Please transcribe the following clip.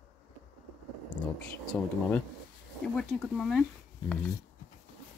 Dobrze, co my tu mamy? Jabłecznik od mamy. Mhm.